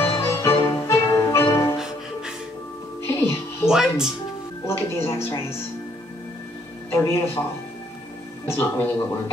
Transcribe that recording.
Hey. What? Look at these x-rays. They're beautiful. It's not really what we're